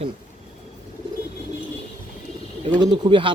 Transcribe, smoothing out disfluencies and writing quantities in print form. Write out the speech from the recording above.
এগুলো কিন্তু খুবই।